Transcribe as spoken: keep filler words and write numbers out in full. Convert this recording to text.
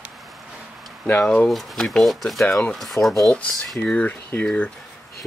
Now we bolt it down with the four bolts here, here,